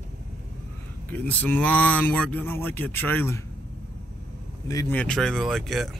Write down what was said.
Getting some lawn work done. I like that trailer. Need me a trailer like that.